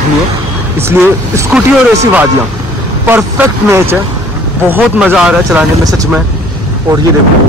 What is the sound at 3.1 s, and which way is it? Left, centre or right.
Speech, centre.